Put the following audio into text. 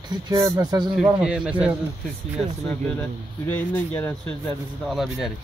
Türkiye mesajınız var mı? Türkiye mesajınız, Türk dünyasına böyle yüreğinden gelen sözlerinizi de alabiliriz.